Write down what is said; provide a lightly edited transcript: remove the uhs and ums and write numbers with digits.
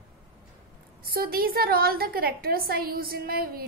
So these are all the characters I used in my video.